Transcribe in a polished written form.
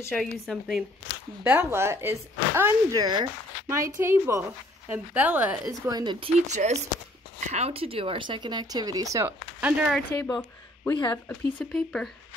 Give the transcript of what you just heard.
Show you something. Bella is under my table, and Bella is going to teach us how to do our second activity. So under our table, we have a piece of paper.